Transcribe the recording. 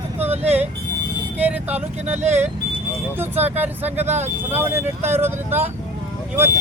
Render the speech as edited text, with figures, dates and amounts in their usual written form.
ನೇತೃತ್ವದಲ್ಲಿ ಹುಕ್ಕೇರಿ ತಾಲೂಕಿನಲ್ಲಿ ವಿದ್ಯುತ್ ಸಹಕಾರಿ ಸಂಘದ ಚುನಾವಣೆ ನಡೀತಾ ಇರೋದ್ರಿಂದ ಇವತ್ತಿನ.